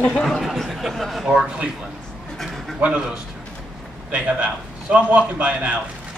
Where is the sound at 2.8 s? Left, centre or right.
Right.